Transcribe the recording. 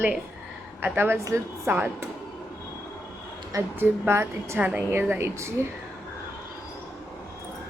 आता वाजले 7. अजिबात इच्छा नाही आहे जायची.